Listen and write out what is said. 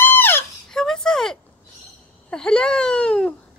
Who is it? Hello.